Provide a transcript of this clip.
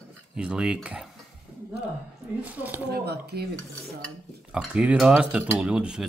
Iz Like. Da, isto ko... Treba kivi posaditi. A kivi raste tu, ljudi su već.